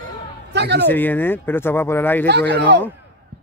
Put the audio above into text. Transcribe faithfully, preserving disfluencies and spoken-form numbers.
Aquí se viene, pelota va por el aire, todavía no.